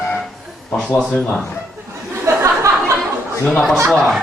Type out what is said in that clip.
Пошла слюна. Слюна пошла.